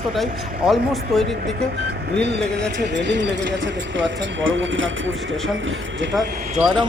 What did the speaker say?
Almost তৈরির দিকে, grill লেগে গেছে, রেলিং লেগে গেছে, দেখতে পাচ্ছেন বড় গোপীনাথপুর স্টেশন, যেটা জয়রাম।